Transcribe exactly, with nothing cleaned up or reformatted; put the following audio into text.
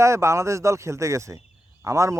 বাংলাদেশ দল খেলতে গেছে। আমার।